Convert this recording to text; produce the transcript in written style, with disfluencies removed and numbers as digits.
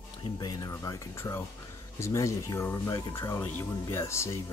Him being the remote control. Because imagine if you were remote controlling, you wouldn't be able to see.